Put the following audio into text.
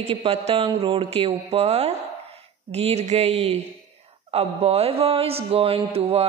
की पतंग रोड के ऊपर गिर गई। A boy was going toward.